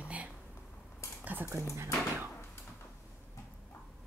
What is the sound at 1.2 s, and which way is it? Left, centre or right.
Speech, right.